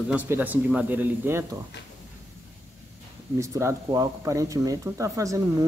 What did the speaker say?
Joguei uns pedacinhos de madeira ali dentro, ó. Misturado com álcool, aparentemente não tá fazendo